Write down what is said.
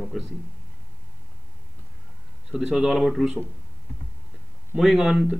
Democracy. So this was all about Rousseau. Moving on.